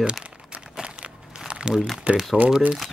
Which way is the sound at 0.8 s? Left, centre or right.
Right.